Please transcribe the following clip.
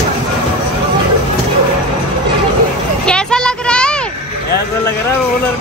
कैसा लग रहा है? ऐसा लग रहा है रोलर।